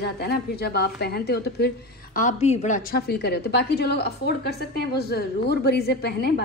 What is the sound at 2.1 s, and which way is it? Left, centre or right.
A woman's voice, left.